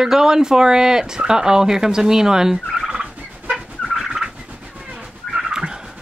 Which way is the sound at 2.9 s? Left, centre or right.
Right.